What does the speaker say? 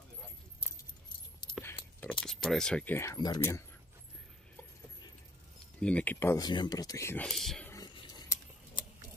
Pero pues para eso hay que andar bien, bien equipados, bien protegidos.